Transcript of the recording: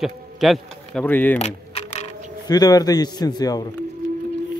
Gel. Gel. Gel buraya ye yemeğini. Suyu da ver de geçsin su yavru.